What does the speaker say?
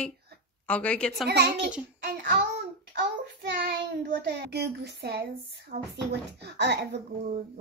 I'll go get some from the kitchen. And I'll find what Google says. I'll see what I ever Google.